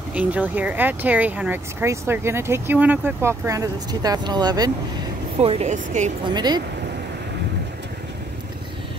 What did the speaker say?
Angel here at Terry Henricks Chrysler, going to take you on a quick walk around of this 2011 Ford Escape Limited.